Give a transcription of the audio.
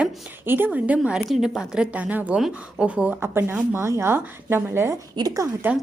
இதை வந்து மறைஞ்சு நின்று பார்க்குற தனாவும், ஓஹோ அப்போ நான் மாயா நம்மளை இதுக்காகத்தான்.